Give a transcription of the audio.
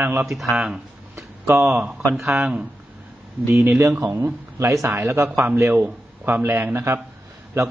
างรอบทิศทาง ก็ค่อนข้าง ดีในเรื่องของไร้สายแล้วก็ความเร็วความแรงนะครับ แล้ว